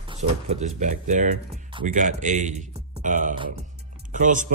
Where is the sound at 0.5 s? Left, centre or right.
Right.